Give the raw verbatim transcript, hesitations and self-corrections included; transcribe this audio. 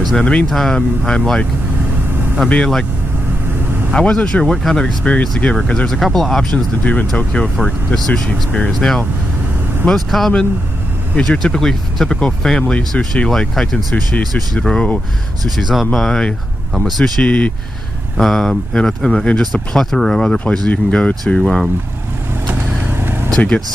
And in the meantime, I'm like, I'm being like, I wasn't sure what kind of experience to give her, because there's a couple of options to do in Tokyo for the sushi experience. Now, most common is your typically typical family sushi, like Kaiten Sushi, Sushiro, Sushi Zanmai, Hama Sushi, um, and, a, and, a, and just a plethora of other places you can go to um, to get.